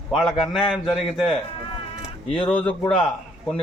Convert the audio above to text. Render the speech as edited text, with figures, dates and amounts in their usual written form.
వాళ్ళకి అన్యాయం జరిగితే ఈ రోజు కూడా కొన్ని.